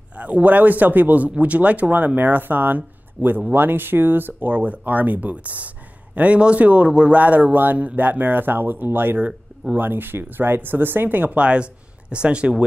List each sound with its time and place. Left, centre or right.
0.2 s a man's voice: right
11.3 s speech: right